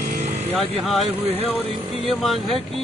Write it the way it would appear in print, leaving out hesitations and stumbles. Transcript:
ये आज यहाँ आए हुए हैं और इनकी ये मांग है कि।